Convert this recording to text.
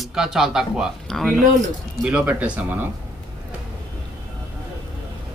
ఇంకా చాలా తక్కువ. బిలో పెట్టేసాం మనం.